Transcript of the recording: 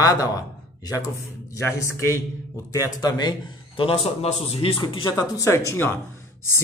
Ó. Já risquei o teto também. Então nossos riscos aqui já tá tudo certinho, ó.